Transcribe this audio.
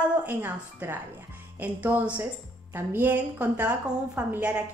En Australia. Entonces, también contaba con un familiar aquí.